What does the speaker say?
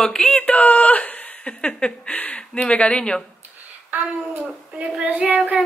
Poquito. Dime, cariño. ¿Le puedo enseñar?